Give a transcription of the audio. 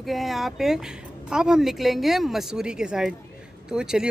गए हैं यहाँ पे। अब हम निकलेंगे मसूरी के साइड। तो चलिए।